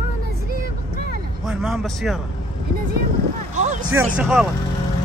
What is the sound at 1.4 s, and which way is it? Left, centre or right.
Speech, centre.